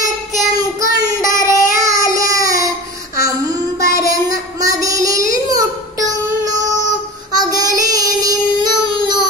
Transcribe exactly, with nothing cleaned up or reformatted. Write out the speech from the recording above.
അറ്റം കൊണ്ടരയാല് അമ്പര മതിലിൽ മുട്ടുന്നു. അകലെ നിന്നും.